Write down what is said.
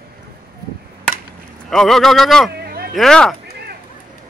Go, go, go, go, go. Yeah.